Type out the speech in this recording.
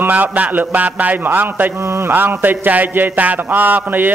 មកដាក់លើបាតដៃមួយអង្គតិចមួយអង្គតិច ចែកយាយតាទាំងអស់គ្នា។